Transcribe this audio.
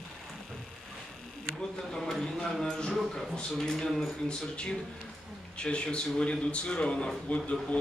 И вот эта маргинальная жилка у современных инсертид чаще всего редуцирована вплоть до